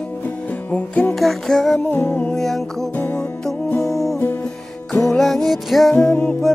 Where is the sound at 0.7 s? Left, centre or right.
Left.